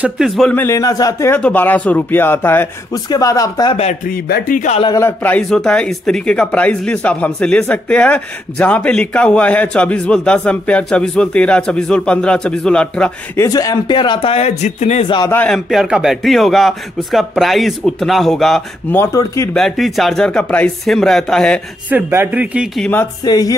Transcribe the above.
36 volt में लेना चाहते हैं तो 1200 रुपया आता है। उसके बाद आता है बैटरी। बैटरी का अलग अलग प्राइस होता है। इस तरीके का प्राइस लिस्ट आप हमसे ले सकते हैं, जहां पे लिखा हुआ है 24 volt 10 ampere, 24 volt 13, 24 volt 15, 24 volt 18। ये जो एम्पियर आता है, जितने ज्यादा एम्पियर का बैटरी होगा उसका प्राइस उतना होगा। मोटर की बैटरी चार्जर का प्राइस सेम रहता है, सिर्फ बैटरी की कीमत से ही।